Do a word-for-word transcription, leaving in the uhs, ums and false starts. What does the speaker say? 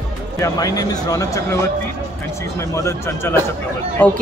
Yeah, my name is Ronak Chakravarti and she's my mother, Chanchala Chakravarti. Okay.